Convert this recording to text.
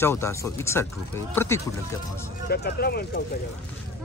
1461 रुपये प्रति क्विंटल के भाव से।